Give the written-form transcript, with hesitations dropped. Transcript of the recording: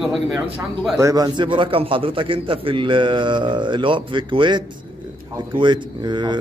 الراجل ما يقعدش عنده بقى. طيب هنسيب رقم حضرتك انت في اللي هو في الكويت. حاضر. الكويت.